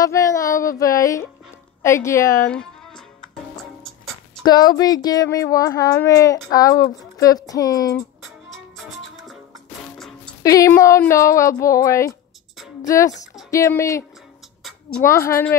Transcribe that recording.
7 out of 8 again. Gobi give me 100 out of 15. Emo Noah boy, just give me 100.